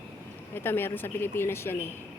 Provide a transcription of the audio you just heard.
Ito, meron sa Pilipinas yan eh.